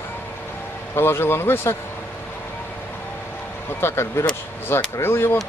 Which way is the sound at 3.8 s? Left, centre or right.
Left.